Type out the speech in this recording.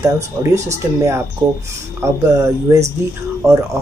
उस audio system में आपको अब USB और।